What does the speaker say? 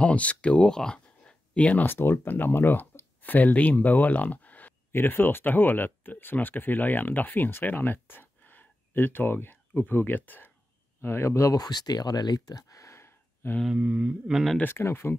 Ha en skåra i ena stolpen där man då fällde in bålarna. I det första hålet som jag ska fylla igen, där finns redan ett uttag upphugget. Jag behöver justera det lite. Men det ska nog funka.